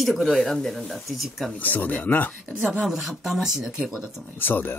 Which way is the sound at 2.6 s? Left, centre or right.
Centre.